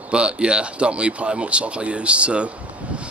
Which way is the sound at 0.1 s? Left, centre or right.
Centre.